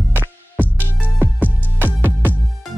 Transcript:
(no speech)